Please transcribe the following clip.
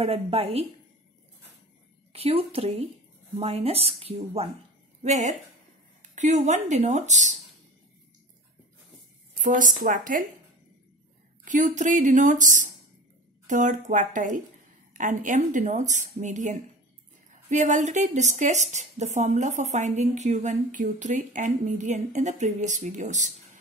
Divided by Q3 minus Q1, where Q1 denotes first quartile, Q3 denotes third quartile, and M denotes median. We have already discussed the formula for finding Q1, Q3 and median in the previous videos.